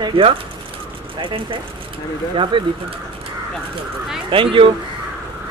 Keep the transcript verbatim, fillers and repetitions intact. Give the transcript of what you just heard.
या Right hand side. यहाँ पे बीच में। Thank you.